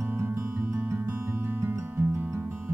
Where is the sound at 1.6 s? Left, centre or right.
Right.